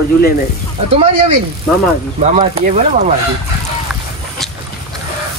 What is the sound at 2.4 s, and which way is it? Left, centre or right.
Speech, right.